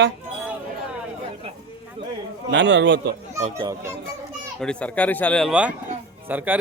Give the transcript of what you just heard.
460. Okay okay okay. ನೋಡಿ, ಸರ್ಕಾರಿ ಶಾಲೆ ಅಲ್ವಾ? ಸರ್ಕಾರಿ.